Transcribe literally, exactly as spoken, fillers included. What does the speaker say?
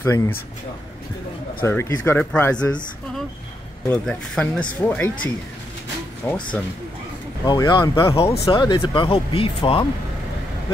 Things. So Ricky's got her prizes. Uh-huh. All of that funness, four eighty. Awesome. Well, we are in Bohol, so there's a Bohol bee farm.